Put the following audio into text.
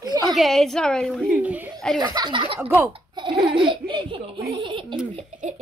Okay, it's not really working. Anyway, go. Go.